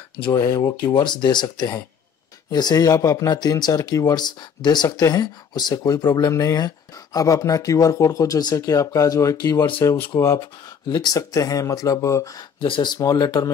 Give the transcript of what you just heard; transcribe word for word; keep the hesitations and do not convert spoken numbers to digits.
जो है वो कीवर्ड्स दे सकते हैं। ऐसे ही आप अपना तीन चार कीवर्ड्स दे सकते हैं, उससे कोई प्रॉब्लम नहीं है। आप अपना Q R code को जैसे कि आपका जो है कीवर्ड्स है उसको आप लिख सकते हैं, मतलब जैसे स्मॉल लेटर में।